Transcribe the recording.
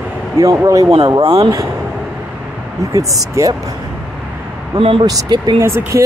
You don't really want to run. You could skip. Remember skipping as a kid?